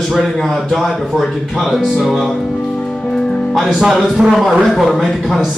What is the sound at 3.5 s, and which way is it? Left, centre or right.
A man's voice, centre.